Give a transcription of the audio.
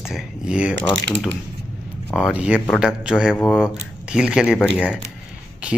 है ये और टुनटुन। और ये प्रोडक्ट जो है वो खील के लिए बढ़िया है।